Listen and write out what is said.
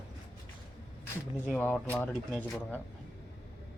Finishing வாவட்டெலாம் ready பண்ணி வச்சு பாருங்கள்.